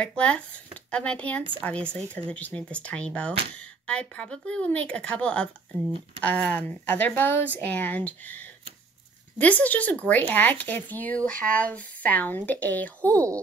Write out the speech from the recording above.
Left of my pants, obviously, because I just made this tiny bow. I probably will make a couple of other bows, and this is just a great hack if you have found a hole.